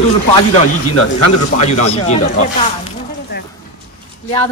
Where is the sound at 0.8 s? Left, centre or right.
Left.